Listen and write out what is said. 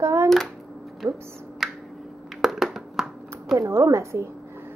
On. Oops. Getting a little messy.